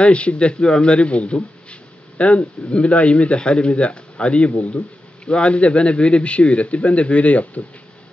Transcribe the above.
En şiddetli Ömer'i buldum. En mülayimi de Halim'i de Ali'yi buldum. Ve Ali de bana böyle bir şey öğretti. Ben de böyle yaptım.